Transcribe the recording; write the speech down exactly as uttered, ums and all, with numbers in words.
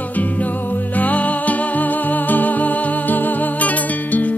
No love.